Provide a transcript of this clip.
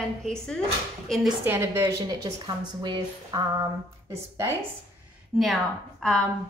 Pieces. In this standard version, it just comes with this base. Now,